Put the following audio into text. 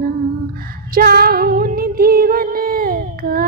Chahu Nidhivan.